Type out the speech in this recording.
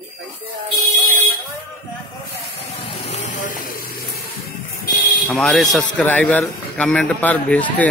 हमारे subscriber comment पर भेजते।